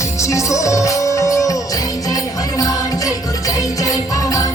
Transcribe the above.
ಶಿಕ್ಷಿಸೋ. ಜೈ ಜೈ Hanuman, ಜೈ ಗುರು, ಜೈ ಜೈ Pavaman.